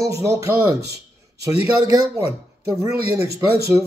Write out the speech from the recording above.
No cons. So you got to get one. They're really inexpensive.